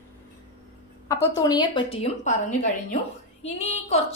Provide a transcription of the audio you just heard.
അപ്പോൾ തുണിയെ പറ്റിയും പറഞ്ഞു കഴിഞ്ഞു. ഇനി കുറച്ച്